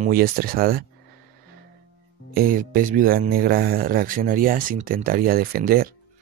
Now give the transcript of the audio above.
Muy estresada. El pez viuda negra reaccionaría, se intentaría defender.